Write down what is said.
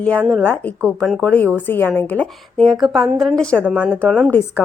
എന്നുള്ള ഈ coupon code use ചെയ്യുകയാണെങ്കിൽ നിങ്ങൾക്ക് 12% ഡിസ്കൗണ്ട്.